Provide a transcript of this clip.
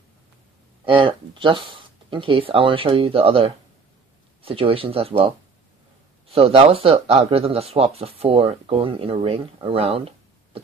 And just in case, I want to show you the other situations as well. So that was the algorithm that swaps the 4 going in a ring around the